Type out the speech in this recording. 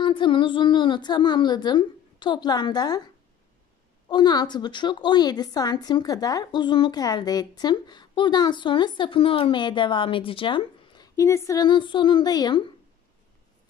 Çantamın uzunluğunu tamamladım. Toplamda 16,5-17 santim kadar uzunluk elde ettim. Buradan sonra sapını örmeye devam edeceğim. Yine sıranın sonundayım.